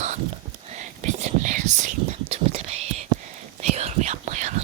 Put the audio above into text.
Bildirimleri silin tüm demeyi ve yorum yapmayı unutmayın.